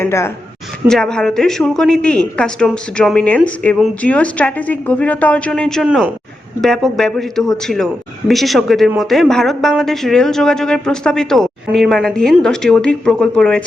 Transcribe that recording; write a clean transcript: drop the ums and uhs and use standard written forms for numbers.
যা ভারতের শুল্ক নীতি, কাস্টমস ডমিনেন্স এবং জিও স্ট্র্যাটেজিক গভীরতা অর্জনের জন্য ব্যাপক ব্যবহৃত হচ্ছিল। বিশেষজ্ঞদের মতে, ভারত বাংলাদেশ রেল যোগাযোগের প্রস্তাবিত নির্মাণাধীন 10টি অধিক প্রকল্প রয়েছে।